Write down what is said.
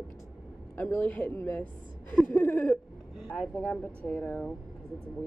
I'm really hit and miss. I think I'm potato because it's weird.